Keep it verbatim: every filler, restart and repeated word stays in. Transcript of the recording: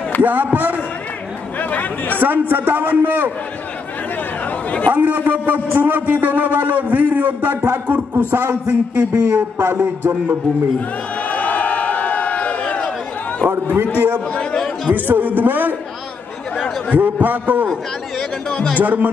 यहाँ पर सन सत्तावन में अंग्रेजों को चुनौती देने वाले वीर योद्धा ठाकुर कुशाल सिंह की भी ये पाली जन्मभूमि है। और द्वितीय विश्व युद्ध में हेफा को जर्मन।